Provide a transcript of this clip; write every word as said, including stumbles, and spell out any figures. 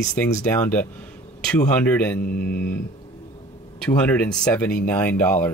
Things down to two hundred and two hundred and seventy-nine dollars.